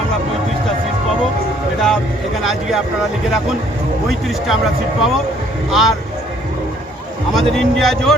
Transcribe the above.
আমরা 35টা সিট পাবো, এটা এখানে আজকে আপনারা লিখে রাখুন, 35টা আমরা সিট পাবো। আর আমাদের ইন্ডিয়া জোট।